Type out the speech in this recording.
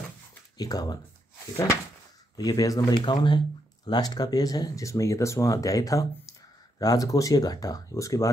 51, ठीक है। तो ये पेज नंबर 51 है, लास्ट का पेज है जिसमें ये 10वां अध्याय था, राजकोषीय घाटा। उसके बाद।